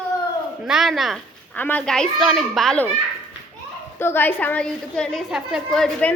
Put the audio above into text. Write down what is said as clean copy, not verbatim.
না না, আমার গাইসটা অনেক ভালো। তো গাইস, আমার ইউটিউব চ্যানেলটিকে সাবস্ক্রাইব করে দিবেন।